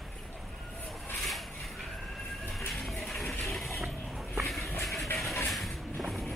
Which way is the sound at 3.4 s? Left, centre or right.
Centre.